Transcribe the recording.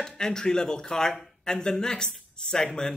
Entry-level car and the next segment.